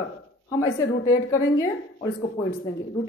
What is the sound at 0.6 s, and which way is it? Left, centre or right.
Speech, centre.